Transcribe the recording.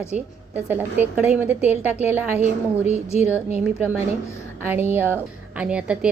तर चला, ते कढईमध्ये तेल टाकलेलं आहे, मोहरी, जिरं नेहमीप्रमाणे आणि आता.